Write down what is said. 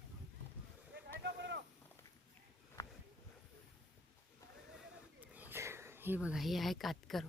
हे बघा, हे आहे कातकर.